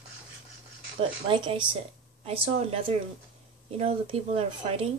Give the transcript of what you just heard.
But like I said, I saw another, you know, the people that are fighting?